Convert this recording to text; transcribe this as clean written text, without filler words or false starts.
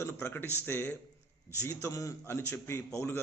ప్రకటిస్తే జీతము అని చెప్పి పౌలు గారు.